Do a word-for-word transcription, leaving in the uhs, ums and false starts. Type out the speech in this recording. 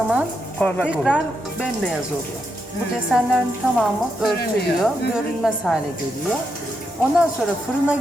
Zaman Parlak tekrar bembeyaz oluyor. Bu desenlerin tamamı örtülüyor, görünmez hale geliyor. Ondan sonra fırına.